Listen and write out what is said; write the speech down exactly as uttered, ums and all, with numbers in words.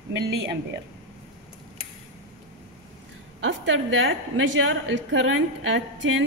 Milliampere. After that, measure the current at ten.